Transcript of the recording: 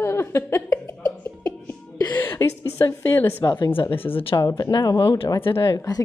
I used to be so fearless about things like this as a child, but now I'm older, I don't know. I think